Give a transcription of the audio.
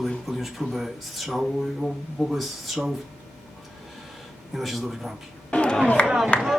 Podjąć próbę strzału, bo bez strzałów nie da się zdobyć bramki.